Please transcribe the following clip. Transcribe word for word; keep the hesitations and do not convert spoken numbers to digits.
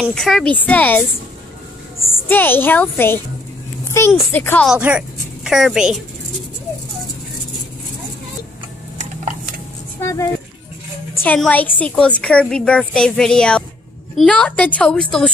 And Kirby says, stay healthy. Things to call her Kirby. ten likes equals Kirby birthday video. Not the toastal.